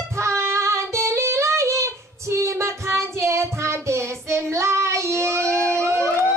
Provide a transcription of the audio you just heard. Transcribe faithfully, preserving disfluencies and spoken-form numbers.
탄데 릴라예 치마 칸제 탄데 셈라예.